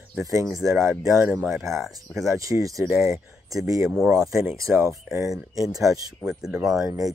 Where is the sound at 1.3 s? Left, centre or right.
Centre.